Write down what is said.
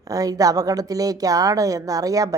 ഇത് അപകടത്തിലേക്കാണ് എന്നറിയാൻ.